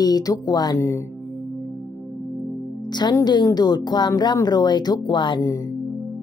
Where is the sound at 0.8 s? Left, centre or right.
Left.